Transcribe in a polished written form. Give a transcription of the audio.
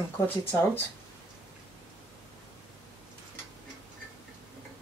And cut it out.